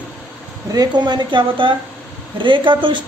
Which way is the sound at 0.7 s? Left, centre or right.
Right.